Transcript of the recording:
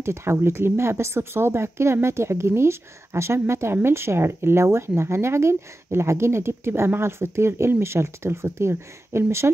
تحاولي تلمها بس بصوابعك كده، ما تعجنيش عشان ما تعملش عرق. لو إحنا هنعجن العجينة دي بتبقى مع الفطير المشلتت. الفطير المشلتت.